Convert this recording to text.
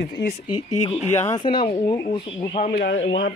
यहाँ से ना उस गुफा में जाने, वहाँ।